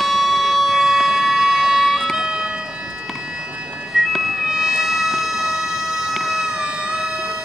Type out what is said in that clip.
(no speech)